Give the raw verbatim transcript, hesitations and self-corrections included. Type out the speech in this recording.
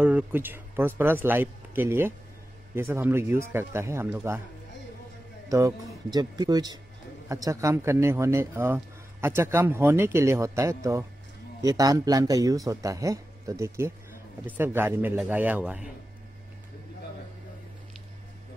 और कुछ prosperous life के लिए ये सब हम लोग यूज़ करता है हम लोग का। तो जब भी कुछ अच्छा काम करने होने अच्छा काम होने के लिए होता है तो ये तान प्लान का यूज़ होता है। तो देखिए अभी सब गाड़ी में लगाया हुआ है।